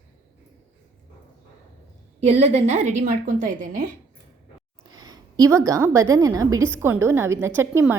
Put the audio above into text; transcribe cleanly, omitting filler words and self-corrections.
ಎಲ್ಲದನ್ನು ರೆಡಿ ಮಾಡ್ಕೊತಾ ಇದ್ದೇನೆ. ಇವಾಗ ಬದನೆನ ಬಿಡಿಸ್ಕೊಂಡು ನಾವಿದನ್ನ ಚಟ್ನಿ.